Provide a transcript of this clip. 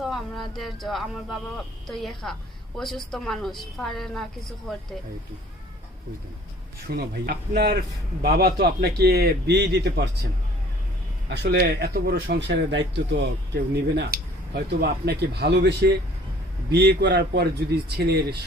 আমাদের আমার বাবা তো একা অসুস্থ মানুষ, পারে না কিছু করতে। শোনো ভাই, আপনার বাবা তো আপনাকে বিয়ে দিতে পারছেন, আসলে এত বড় সংসারের দায়িত্ব তো কেউ নেবে না। হয়তোবা আপনাকে ভালোবেসে বিয়ে করার পর যদি ছেলের।